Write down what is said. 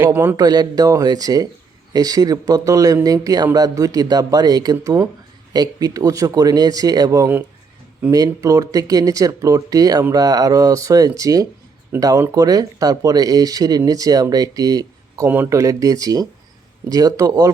Common toilet দেওয়া হয়েছে। এই সিঁড়ির প্রথম ল্যান্ডিংটি আমরা দুইটি ধাপ বাড়িয়ে কিন্তু 1 ফিট উঁচু করে নিয়েছি এবং মেইন ফ্লোর থেকে নিচের ফ্লোরটি আমরা আরও 6 ইঞ্চি ডাউন করে তারপরে এই সিঁড়ির নিচে আমরা একটি কমন টয়লেট দিয়েছি। যেহেতু অল্প।